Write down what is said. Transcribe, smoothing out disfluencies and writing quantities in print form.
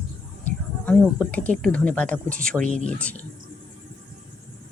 আমি ওপর থেকে একটু ধনেপাতা কুচি ছড়িয়ে দিয়েছি।